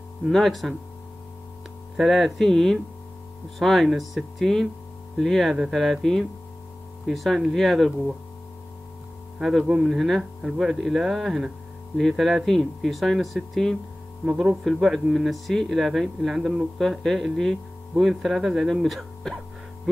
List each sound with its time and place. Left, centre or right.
0.3 s speech: centre
2.0 s speech: centre
9.4 s speech: centre
16.3 s speech: centre
16.7 s speech: centre